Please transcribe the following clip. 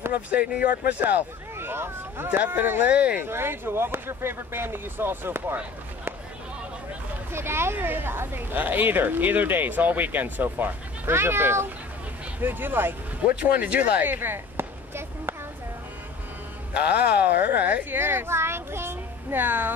From upstate New York myself. Awesome. Definitely. So Angel, what was your favorite band that you saw so far? Today or the other day? Either days, all weekend so far. Who's your favorite? Who'd you like? Which one did you like? Favorite? Justin Townes. Oh, all right. Little Lion King. No.